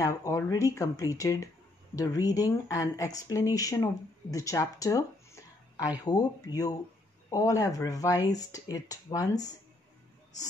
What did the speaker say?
Have already completed the reading and explanation of the chapter. I hope you all have revised it once.